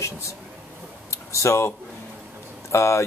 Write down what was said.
So